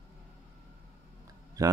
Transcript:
然。